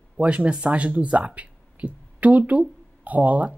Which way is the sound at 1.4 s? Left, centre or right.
Right.